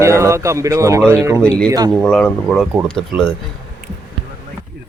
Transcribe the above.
നമ്മളതിലേക്കും വലിയ കുഞ്ഞുങ്ങളാണ് ഇവിടെ കൊടുത്തിട്ടുള്ളത്.